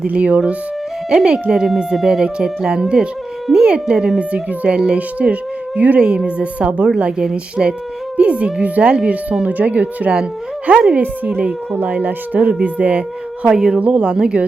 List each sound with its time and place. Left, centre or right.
0.1 s speech: right
6.0 s speech: centre
13.7 s speech: right